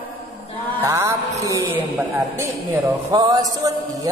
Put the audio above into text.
Tafkhim berarti mirkhosun.